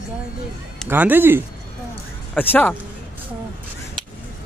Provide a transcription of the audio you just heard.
गांधी जी। अच्छा।